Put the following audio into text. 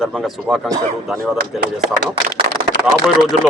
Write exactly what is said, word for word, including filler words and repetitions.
సందర్భంగా శుభాకాంక్షలు, ధన్యవాదాలు తెలియజేస్తాను. రాబోయే రోజుల్లో.